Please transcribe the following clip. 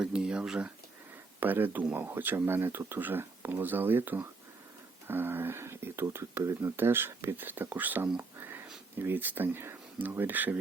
Сьогодні я вже передумав, хоча в мене тут вже було залито, і тут, відповідно, теж під таку ж саму відстань. Ну, вирішив.